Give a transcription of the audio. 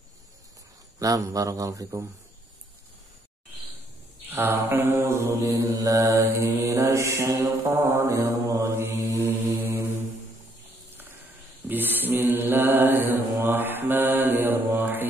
Nah, barakallahu fikum. A'udzu billahi minasy syaithanir rajim. Bismillahirrahmanirrahim.